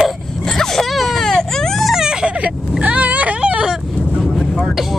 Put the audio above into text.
Car door.